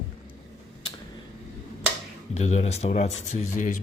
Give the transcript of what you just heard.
Idę do restauracji coś zjeść.